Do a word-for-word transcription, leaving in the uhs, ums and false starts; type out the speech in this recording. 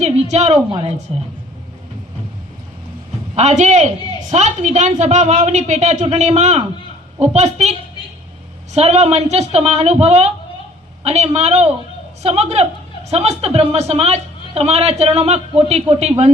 વિચારો મળે છે. આજે સાત વિધાનસભા વાવની પેટા ચૂંટણીમાં ઉપસ્થિત સર્વ મંચસ્થ મહાનુભાવો અને મારો સમગ્ર સમસ્ત બ્રહ્મ સમાજ, તમારા ચરણોમાં કોટી કોટી વંદન.